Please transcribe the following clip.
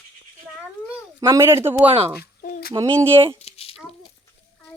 മമ്മിയുടെ അടുത്ത് പോവാണോ? മമ്മി എന്തിയേ?